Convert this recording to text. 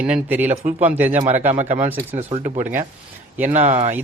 என்னன்னு தெரியல. Full form தெரிஞ்சால் மறக்காமல் கமெண்ட் செக்ஷனில் சொல்லிட்டு போயிடுங்க. ஏன்னா.